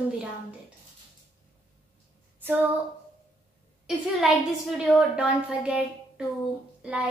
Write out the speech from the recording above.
विराम दे दो। So if you like this video, don't forget to like.